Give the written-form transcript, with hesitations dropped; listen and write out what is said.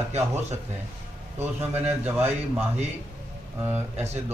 क्या हो सकते हैं। तो उसमें मैंने जवाई, माही ऐसे दो।